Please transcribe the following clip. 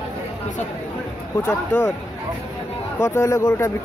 75। কত হলে গরুটা?